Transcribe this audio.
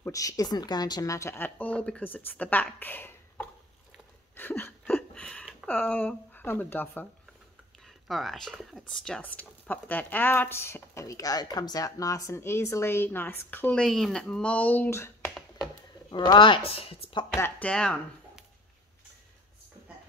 Which isn't going to matter at all because it's the back. Oh, I'm a duffer. All right, let's just pop that out. There we go. It comes out nice and easily. Nice clean mold. All right, let's pop that down. Let's put that